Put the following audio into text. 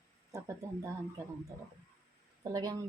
Dapat dahan-dahan ka lang talaga. Talagang.